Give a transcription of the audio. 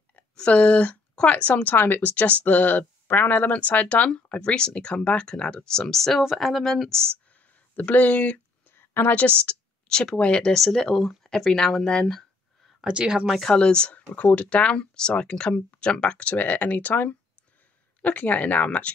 For quite some time it was just the brown elements I had done. I've recently come back and added some silver elements, the blue, and I just chip away at this a little every now and then. I do have my colours recorded down so I can come jump back to it at any time. Looking at it now, I'm actually